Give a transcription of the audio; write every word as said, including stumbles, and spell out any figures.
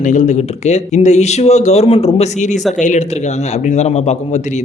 நிகழ்ந்துகிட்டு இருக்கு. இந்த இஷ்யூவை கவர்மெண்ட் ரொம்ப சீரியஸாக கையில் எடுத்திருக்காங்க அப்படின்னு தான் நம்ம பார்க்கும்போது தெரியுது.